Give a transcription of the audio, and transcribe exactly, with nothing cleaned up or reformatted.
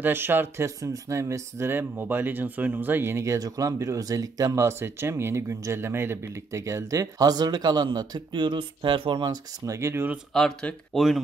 Arkadaşlar, test sunucusuna ve sizlere Mobile Legends oyunumuza yeni gelecek olan bir özellikten bahsedeceğim. Yeni güncelleme ile birlikte geldi. Hazırlık alanına tıklıyoruz. Performans kısmına geliyoruz. Artık oyunumuz